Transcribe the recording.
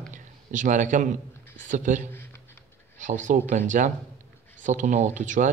ژمارەکەم 0 750 194.